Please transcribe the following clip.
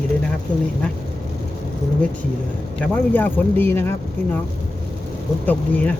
เลยนะครับช่วงนี้นะ ฝนลงเม็ดถี่เลยแต่บ้านวิทยาฝนดีนะครับ พี่น้อง ฝนตกดีนะ